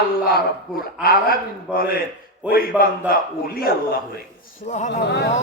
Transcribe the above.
আল্লাহ রাব্বুল আলামিন বলেন ওই বান্দা ওলি আল্লাহ হয়ে গেছে। সুবহানাল্লাহ।